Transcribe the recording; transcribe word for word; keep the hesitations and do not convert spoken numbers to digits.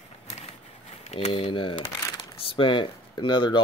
And uh, spent another dollar.